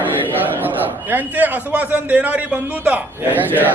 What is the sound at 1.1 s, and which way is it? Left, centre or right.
A man's voice, right.